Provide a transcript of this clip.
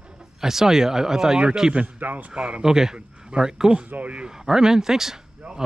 I saw you. I thought you were keeping. Down spot. I'm Okay. Keeping, All right, cool. This is all you. All right, man. Thanks.